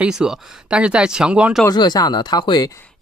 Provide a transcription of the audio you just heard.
黑色，但是在强光照射下呢，它会。